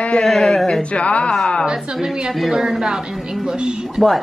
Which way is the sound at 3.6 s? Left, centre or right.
Right.